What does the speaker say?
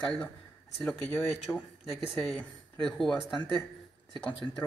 Caldo. Así lo que yo he hecho, ya que se redujo bastante, se concentró.